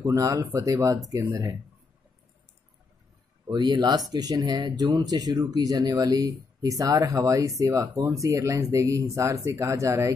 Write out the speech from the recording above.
कुनाल फतेहाबाद के अंदर है। और ये लास्ट क्वेश्चन है, जून से शुरू की जाने वाली हिसार हवाई सेवा कौन सी एयरलाइंस देगी? हिसार से कहा जा रहा है।